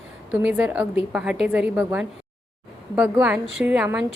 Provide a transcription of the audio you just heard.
तुम्ही जर अगदी पहाटे जरी भगवान श्रीरामांच्या.